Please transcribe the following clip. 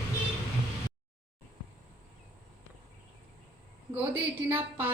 ಗೋಧಿ ಹಿಟ್ಟಿನ.